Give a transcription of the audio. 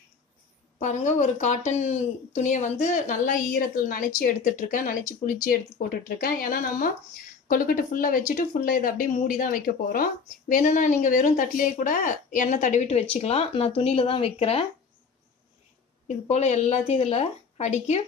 பாருங்கள், ஒரு காட்டன் துணியை வந்து நல்லா ஈரத்தில் நனைச்சி எடுத்துட்ருக்கேன். நனைச்சி புளிச்சு எடுத்து போட்டுட்ருக்கேன். ஏன்னா நம்ம கொழுக்கட்டை ஃபுல்லாக வச்சுட்டு ஃபுல்லாக இதை அப்படியே மூடி தான் வைக்க போகிறோம். வேணும்னா நீங்கள் வெறும் தட்டிலேயே கூட எண்ணெய் தடவிட்டு வச்சுக்கலாம். நான் துணியில் தான் வைக்கிறேன். இது போல் எல்லாத்தையும் இதில் அடுக்கி.